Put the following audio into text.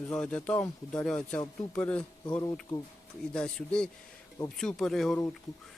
Зайде там, ударяється об ту перегородку, йде сюди, об цю перегородку.